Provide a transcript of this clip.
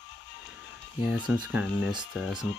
Yeah, some just kind of missed some.